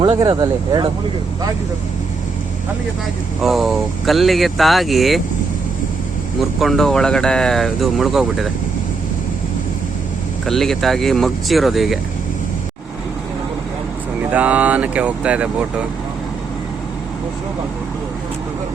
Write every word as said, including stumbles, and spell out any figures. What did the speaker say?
ಮುಳುಗಿರೋದಲ್ಲಿ ಎರಡು. ತಾಗಿದೆ, ಕಲ್ಲಿಗೆ ತಾಗಿತ್ತು. ಓ, ಕಲ್ಲಿಗೆ ತಾಗಿ ಮುರ್ಕೊಂಡು ಒಳಗಡೆ ಇದು ಮುಳುಗೋಗ್ಬಿಟ್ಟಿದೆ. ಕಲ್ಲಿಗೆ ತಾಗಿ ಮಗ್ಚಿರೋದು ಹೀಗೆ. ಸೊ ನಿಧಾನಕ್ಕೆ ಹೋಗ್ತಾ ಇದೆ ಬೋಟು.